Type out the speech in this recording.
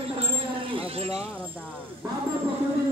Babu.